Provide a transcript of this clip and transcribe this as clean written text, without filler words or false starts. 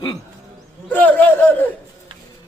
రే, రే, రే, రే.